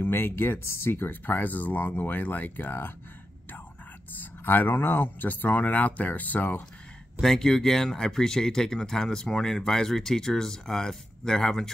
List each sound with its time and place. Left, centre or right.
0.0 s speech: left
1.2 s speech: left
4.2 s speech: left
7.2 s speech: centre